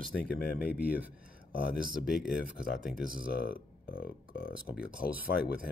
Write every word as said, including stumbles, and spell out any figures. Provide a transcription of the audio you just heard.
Just thinking, man, maybe if uh, this is a big if, because I think this is a, a, a it's gonna be a close fight with him.